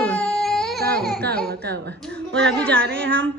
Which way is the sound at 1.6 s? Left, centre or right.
Right.